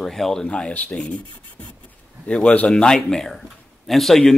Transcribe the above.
Were held in high esteem. It was a nightmare. And so you